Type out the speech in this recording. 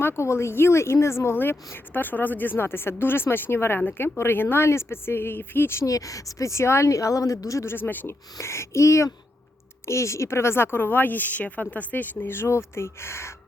Смакували, їли і не змогли з першого разу дізнатися. Дуже смачні вареники, оригінальні, специфічні, спеціальні, але вони дуже-дуже смачні. І привезла короваї ще фантастичний, жовтий.